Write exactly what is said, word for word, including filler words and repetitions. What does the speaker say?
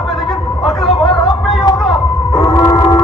लेकिन अगला वार आप पे ही होगा।